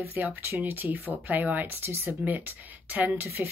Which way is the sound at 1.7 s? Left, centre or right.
Right.